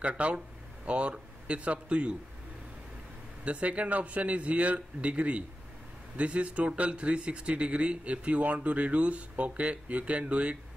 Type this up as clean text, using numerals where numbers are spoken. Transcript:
Cut out, or it's up to you. The second option is here degree. This is total 360 degree. If you want to reduce, okay, you can do it.